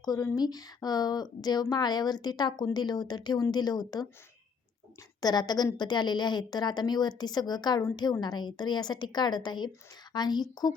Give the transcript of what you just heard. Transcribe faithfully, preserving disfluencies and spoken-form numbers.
करून मी जे माळ्यावरती टाकून दिलं होतं, ठेवून दिलं होतं. तर आता गणपती आलेले आहेत, तर आता मी वरती सगळं काढून ठेवणार आहे, तर यासाठी काढत आहे. आणि ही खूप.